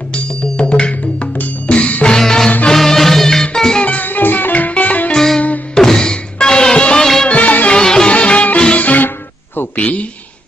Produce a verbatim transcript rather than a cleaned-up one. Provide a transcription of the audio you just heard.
ဟုတ်ပြီ။